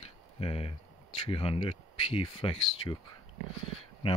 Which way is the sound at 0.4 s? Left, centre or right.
Left.